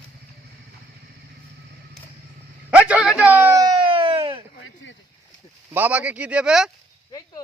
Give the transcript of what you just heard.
এই চলে গেছে। বাবাকে কি দেবে?